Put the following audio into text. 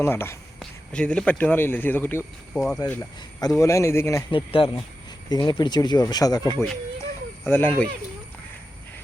കേട്ടോ. പക്ഷേ ഇതിൽ പറ്റുമെന്നറിയില്ല, സീതക്കുട്ടി പോകാൻ സാധ്യതയില്ല. അതുപോലെ തന്നെ ഇതിങ്ങനെ നെറ്റായിരുന്നു, ഇതിങ്ങനെ പിടിച്ച് പിടിച്ച് പോകാം. പക്ഷെ അതൊക്കെ പോയി, അതെല്ലാം പോയി.